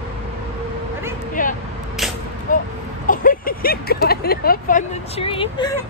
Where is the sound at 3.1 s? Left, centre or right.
Left.